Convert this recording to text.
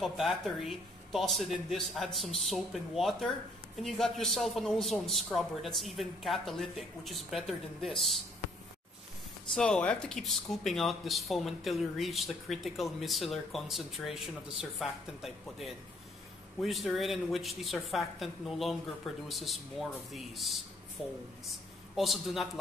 A battery, toss it in this, add some soap and water, and you got yourself an ozone scrubber that's even catalytic, which is better than this. So I have to keep scooping out this foam until you reach the critical micellar concentration of the surfactant I put in, which is the rate in which the surfactant no longer produces more of these foams. Also, do not